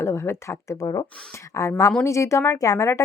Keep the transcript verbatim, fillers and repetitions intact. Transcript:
ভালোভাবে থাকতে পারো। আর মামনি যেহেতু আমার ক্যামেরাটা।